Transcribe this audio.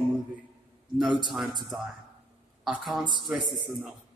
Movie, No Time to Die. I can't stress this enough.